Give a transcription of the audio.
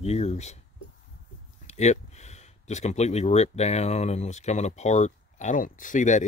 Years. It just completely ripped down and was coming apart. I don't see that.